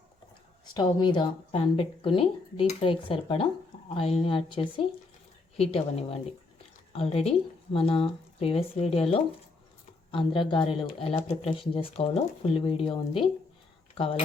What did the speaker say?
Stove మీద pan పెట్టుకుని deep ఫ్రైకి సరిపడా ఆయిల్ని యాడ్ చేసి హీట్ అవ్వనివ్వండి. ఆల్రెడీ మన ప్రీవియస్ వీడియోలో ఆంధ్ర గారెలు ఎలా ప్రిపరేషన్ చేసుకోవాలో ఫుల్ వీడియో ఉంది. కావాలంటే.